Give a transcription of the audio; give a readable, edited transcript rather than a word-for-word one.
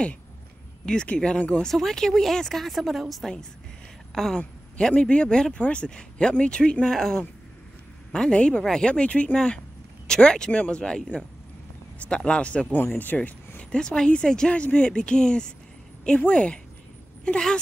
You just keep right on going. So why can't we ask God some of those things? Help me be a better person. Help me treat my neighbor right. Help me treat my church members right. You know, a lot of stuff going on in the church. That's why he said judgment begins in where? In the house.